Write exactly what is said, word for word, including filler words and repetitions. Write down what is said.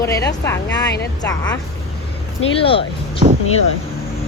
แลรักษาง่ายนะจ๊ะ นี่เลย นี่เลย